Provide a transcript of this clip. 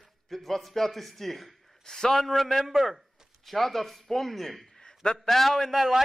25 стих. Son, remember Чадо, вспомни, that thou in thy